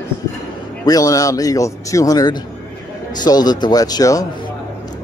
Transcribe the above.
Wheeling out an Eagle 200 sold at the Wet Show.